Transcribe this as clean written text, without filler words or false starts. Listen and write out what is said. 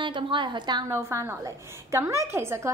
咁可以去 download 翻落嚟。咁咧其實佢。